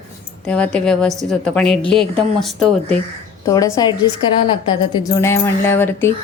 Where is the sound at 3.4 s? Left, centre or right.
Centre.